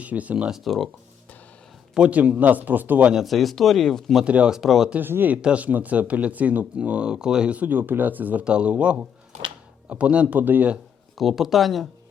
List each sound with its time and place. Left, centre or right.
0.0 s speech: right
0.6 s speech: centre
2.0 s speech: right
3.2 s speech: centre
4.4 s speech: centre
4.9 s speech: right
5.3 s speech: right
7.5 s speech: right
8.4 s speech: right
10.3 s speech: right
11.2 s speech: centre